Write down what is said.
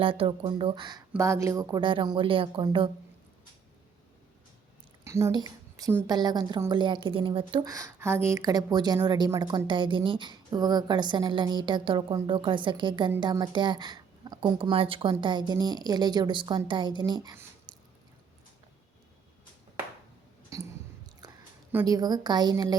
ತೊಳ್ಕೊಂಡು ಬಾಗಿಲಿಗೂ ಕೂಡ ರಂಗೋಲಿ ಹಾಕ್ಕೊಂಡು ನೋಡಿ, ಸಿಂಪಲ್ಲಾಗಿ ಒಂದು ರಂಗೋಲಿ ಹಾಕಿದ್ದೀನಿ ಇವತ್ತು. ಹಾಗೆ ಈ ಕಡೆ ಪೂಜೆನೂ ರೆಡಿ ಮಾಡ್ಕೊತಾ ಇದ್ದೀನಿ. ಇವಾಗ ಕಳಸನೆಲ್ಲ ನೀಟಾಗಿ ತೊಳ್ಕೊಂಡು ಕಳಸಕ್ಕೆ ಗಂಧ ಮತ್ತು ಕುಂಕುಮ ಹಚ್ಕೊತಾ ಇದ್ದೀನಿ, ಎಲೆ ಜೋಡಿಸ್ಕೊತಾ ಇದ್ದೀನಿ. ನೋಡಿ, ಇವಾಗ ಕಾಯಿನೆಲ್ಲ.